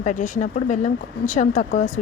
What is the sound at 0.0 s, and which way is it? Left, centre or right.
A woman's voice, left.